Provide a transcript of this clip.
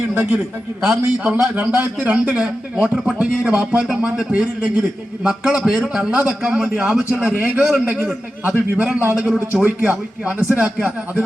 ഉണ്ടെങ്കിൽ, കാരണം ഈ 2002 വോട്ടർ പട്ടികയിൽ വാപ്പാന്റെ അമ്മാന്റെ പേരില്ലെങ്കിൽ മക്കളെ പേര് തള്ളാതെക്കാൻ വേണ്ടി ആവശ്യമുള്ള രേഖകളുണ്ടെങ്കിൽ അത് വിവരമുള്ള ആളുകളോട് ചോദിക്കുക, മനസ്സിലാക്കുക. അതിന്.